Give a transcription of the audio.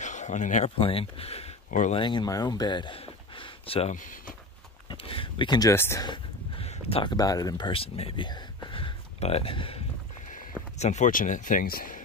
On an airplane or laying in my own bed. So we can just talk about it in person maybe. But it's unfortunate things.